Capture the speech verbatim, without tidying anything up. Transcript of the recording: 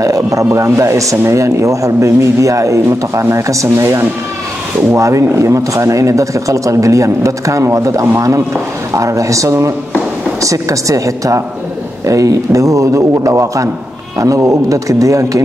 Propaganda ay sameeyaan iyo wax walba miidiyaha ay mataqaanaa ka sameeyaan waabin iyo mataqaanaa inay dadka qalqalgeliyaan. Dadkan waa dad ammaanan, argagixisaduna si kastay xitaa ay dhagahooda ugu dhawaaqaan, annagoo og dadka deegaanka.